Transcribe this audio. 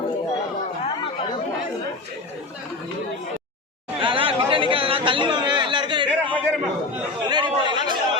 கிட்ட நிக்காதண்ணா, தள்ளி வாங்க எல்லாருக்கும். முன்னாடி போனீங்கன்னா.